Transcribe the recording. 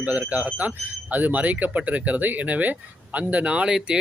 என்பதற்காகத்தான் அது மறைக்கப்பட்டிருக்கிறது. எனவே அந்த நாளை.